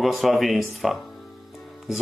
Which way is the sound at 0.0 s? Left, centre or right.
Centre.